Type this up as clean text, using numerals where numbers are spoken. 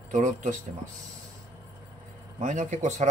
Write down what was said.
ドロッとしてます。前のは結構サラ